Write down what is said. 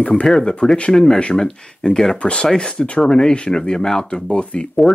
Compare the prediction and measurement and get a precise determination of the amount of both the